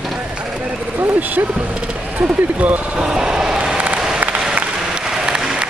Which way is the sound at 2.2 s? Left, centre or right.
Right.